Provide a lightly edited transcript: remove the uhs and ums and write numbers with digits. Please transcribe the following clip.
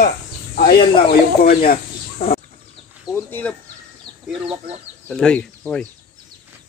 Ayan lang, oh, yung kuha niya. Unti lang. Pero wakwak. Ay, oy.